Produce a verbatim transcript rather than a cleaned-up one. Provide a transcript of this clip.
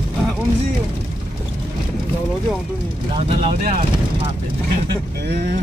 Um ji. Lo lo diong tu ni. Lo na lo dia ma pen.